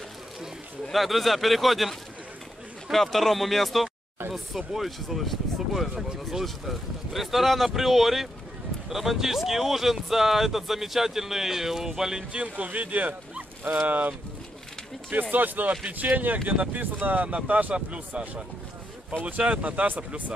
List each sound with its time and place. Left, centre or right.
0.9 s speech: centre
12.3 s speech: right
15.3 s speech: right
16.0 s speech: right
17.7 s speech: right
20.0 s speech: right